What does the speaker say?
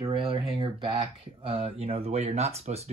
Derailleur hanger back, you know, the way you're not supposed to